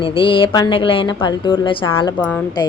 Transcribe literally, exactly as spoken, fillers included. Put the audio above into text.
ఇది ఏ పండుగలైనా పల్లెటూరులో చాలా బాగుంటాయి.